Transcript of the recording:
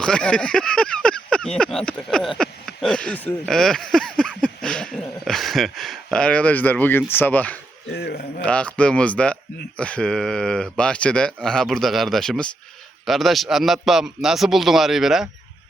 İyi mantık. Arkadaşlar bugün sabah Eyvallah. kalktığımızda bahçede, aha burada kardeşimiz. Kardeş anlatmam, nasıl buldun arıyı bire?